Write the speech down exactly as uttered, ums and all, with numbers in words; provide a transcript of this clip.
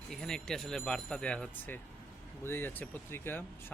এখানে একটি আসলে বার্তা দেয়া হচ্ছে, বোঝাই যাচ্ছে পত্রিকা।